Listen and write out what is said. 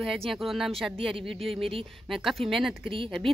है जियां कोरोना में शादी वाली वीडियो ही मेरी, मैं काफी मेहनत करी है।